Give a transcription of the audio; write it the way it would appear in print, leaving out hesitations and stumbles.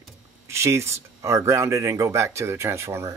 sheaths are grounded and go back to the transformer.